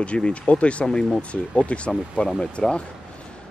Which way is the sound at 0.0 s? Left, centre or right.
Left.